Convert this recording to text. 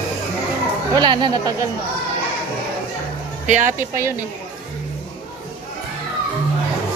Wala na, natagal na. Kaya ate pa yun eh.